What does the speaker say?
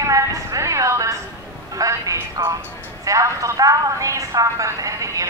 Is Willy Wilders uit Beeskow. Zij had een totaal van 9 strafpunten in de eerste.